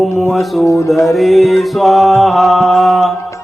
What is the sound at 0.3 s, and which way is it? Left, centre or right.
Music, centre.